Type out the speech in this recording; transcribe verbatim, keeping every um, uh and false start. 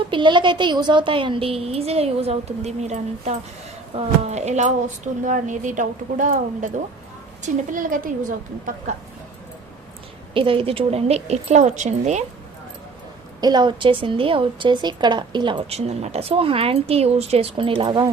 పిల్లలకైతే యూజ్ అవుతాయండి, ఈజీగా యూజ్ అవుతుంది. మీరంతా ఎలా వస్తుందో అనేది డౌట్ కూడా ఉండదు. చిన్నపిల్లలకైతే యూజ్ అవుతుంది పక్కా. ఇదో ఇది చూడండి, ఇట్లా వచ్చింది, ఇలా వచ్చేసింది. వచ్చేసి ఇక్కడ ఇలా వచ్చింది అనమాట. సో హ్యాండ్కి యూజ్ చేసుకునేలాగా.